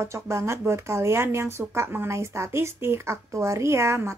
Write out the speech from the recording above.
Cocok banget buat kalian yang suka mengenai statistik, aktuaria,